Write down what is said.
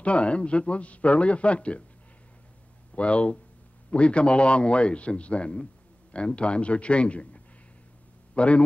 Times it was fairly effective. Well, we've come a long way since then, and times are changing. But in